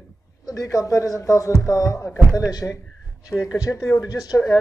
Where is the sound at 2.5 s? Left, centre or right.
Left.